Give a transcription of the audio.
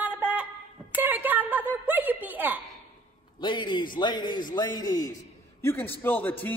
About Fairy Godmother, where you be at? Ladies, ladies, ladies, you can spill the tea.